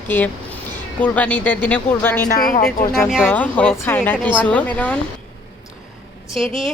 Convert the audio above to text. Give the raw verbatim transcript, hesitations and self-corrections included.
কি কুরবানি ঈদের দিনে কুরবানি না হওয়া পর্যন্ত ও খায় না কিছু। চেরি।